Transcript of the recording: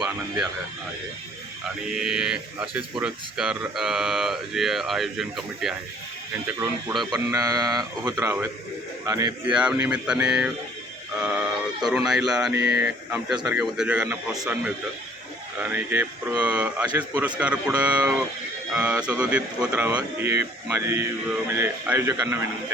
आनंदी आहे आणि असेच पुरस्कार जे आयोजन कमिटी आहे त्यांच्याकडून पुढं पण होत राहावेत आणि त्या निमित्ताने तरुणाईला आणि आमच्यासारख्या उद्योजकांना प्रोत्साहन मिळतं आणि हे असेच पुरस्कार पुढं सदोदित होत राहावं ही माझी म्हणजे आयोजकांना विनंती.